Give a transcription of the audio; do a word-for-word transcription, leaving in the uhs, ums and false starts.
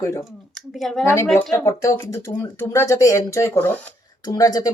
করো। মানে বিকালবেলা আমরা ব্লগটা করতেও কিন্তু তোমরা যাতে এনজয় করো, তোমরা যাতে।